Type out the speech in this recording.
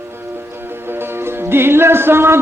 Dinle sana.